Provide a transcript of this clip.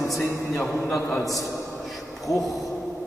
Im 10. Jahrhundert als Spruch.